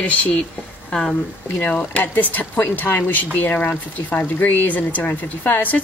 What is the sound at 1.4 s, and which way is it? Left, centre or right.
A woman's voice, left.